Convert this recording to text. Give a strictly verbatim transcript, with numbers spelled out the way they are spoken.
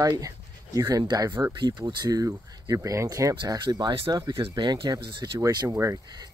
You can divert people to your Bandcamp to actually buy stuff, because Bandcamp is a situation where